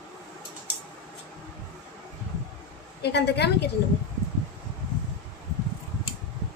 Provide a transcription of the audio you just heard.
এখান থেকে আমি কেটে নেব।